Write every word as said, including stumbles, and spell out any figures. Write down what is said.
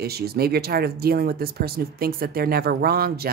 issues. Maybe you're tired of dealing with this person who thinks that they're never wrong,